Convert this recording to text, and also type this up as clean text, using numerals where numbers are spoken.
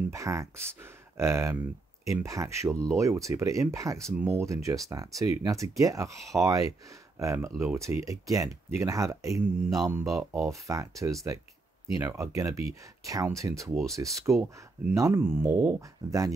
impacts your loyalty, but it impacts more than just that too. Now, to get a high loyalty, again, you're going to have a number of factors that, you know, are going to be counting towards this score, none more than